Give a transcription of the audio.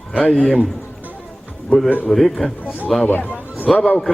Хай їм буде велика слава. Слава Україні!